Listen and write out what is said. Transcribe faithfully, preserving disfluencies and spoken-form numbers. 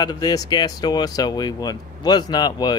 Of this gas store, so we was not worried.